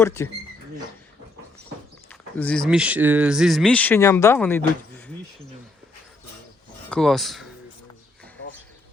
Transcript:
Зі зміщенням, да, вони йдуть? Зі зміщенням. Клас.